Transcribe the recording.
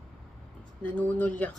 Nanunulyak.